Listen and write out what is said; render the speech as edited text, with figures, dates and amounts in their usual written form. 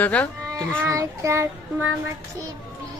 তুমি শোনো। মামা।